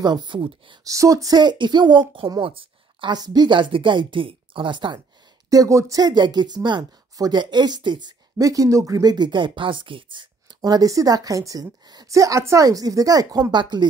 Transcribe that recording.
Am food. So say if you won't come out as big as the guy dey, understand? They go tell their gate man for their estate, making no gree make the guy pass gate. Una dey see that kind thing. Say at times, if the guy come back late,